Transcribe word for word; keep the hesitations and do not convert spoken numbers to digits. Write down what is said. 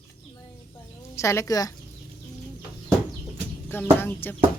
ใส่และเกลือ กำลังจะ